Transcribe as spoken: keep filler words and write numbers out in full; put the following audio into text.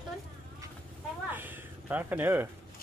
Phá cái này.